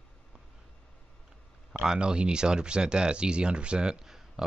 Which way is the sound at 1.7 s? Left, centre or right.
Right.